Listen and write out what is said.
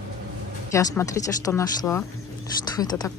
Я, смотрите, что нашла. Что это такое?